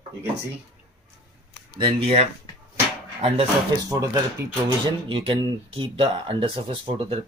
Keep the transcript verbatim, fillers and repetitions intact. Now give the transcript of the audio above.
You can see. Then we have undersurface phototherapy provision. You can keep the undersurface phototherapy.